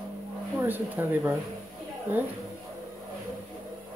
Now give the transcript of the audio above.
Where's your teddy bear? Eh?